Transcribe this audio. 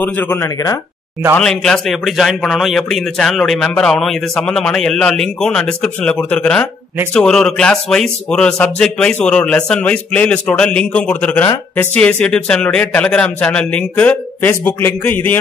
புரிஞ்சிருக்கும்னு நினைக்கிறேன். இந்த ஆன்லைன் கிளாஸ்ல எப்படி ஜாயின் பண்ணணும், எப்படி இந்த சேனலோட மெம்பர் ஆகணும், இது சம்பந்தமான எல்லா லிங்க்கும் நான் டிஸ்கிரிப்ஷன்ல கொடுத்திருக்கிறேன். நெக்ஸ்ட் ஒரு ஒரு கிளாஸ் வைஸ், ஒரு ஒரு சப்ஜெக்ட் வைஸ், ஒரு ஒரு லெசன் வைஸ் பிளேலிஸ்டோட லிங்க்கும் கொடுத்திருக்கிறேன். எஸ்டிஎஸ் யூடியூப் சேனலுடைய Telegram channel link, Facebook link இதையும்.